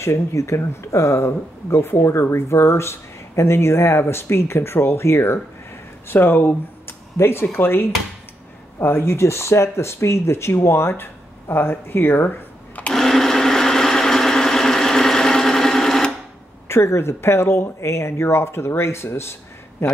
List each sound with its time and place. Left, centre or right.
0.0 s speech: left
6.0 s speech: left
7.4 s dishes: left
8.7 s speech: left
12.9 s sewing machine: centre
16.6 s speech: left